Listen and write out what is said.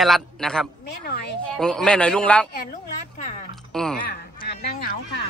รัตน์นะครับ แม่หน่อย แม่หน่อยลุงรัก แอนลุงรัตน์ค่ะ ค่ะหาดนางเหงาค่ะ